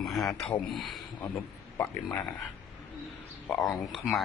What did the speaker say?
មហាធំអនុបដិមាព្រះអង្គខ្មែរ។